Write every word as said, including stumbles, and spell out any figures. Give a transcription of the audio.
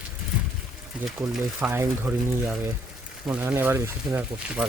যে করলে ফাইন ধরে নিয়ে যাবে। মনে হয় না এবার বেশি দিন আর করতে পারবে।